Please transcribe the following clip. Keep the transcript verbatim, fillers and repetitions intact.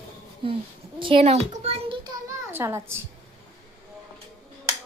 হুম, খেয়ে নাও। চালাচ্ছি।